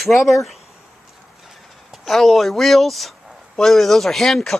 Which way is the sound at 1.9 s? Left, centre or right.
Centre.